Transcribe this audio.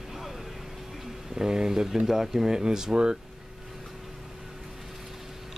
And I've been documenting his work.